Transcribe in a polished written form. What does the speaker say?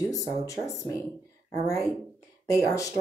Do so, trust me. All right. They are strong.